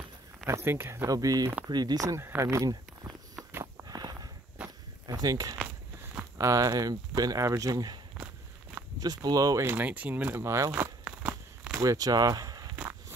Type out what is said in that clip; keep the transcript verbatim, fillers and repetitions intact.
I think they'll be pretty decent. I mean, I think I've been averaging just below a nineteen minute mile, which uh,